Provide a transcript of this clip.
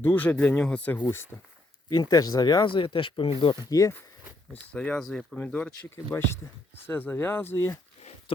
Дуже для нього це густо. Він теж зав'язує, теж помідор є. Ось зав'язує помідорчики, бачите, все зав'язує.